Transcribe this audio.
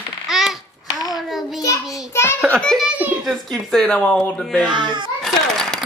I hold a baby. He just keeps saying I want to hold the baby. So.